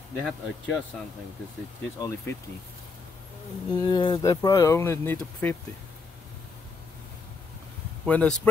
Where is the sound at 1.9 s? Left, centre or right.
Centre.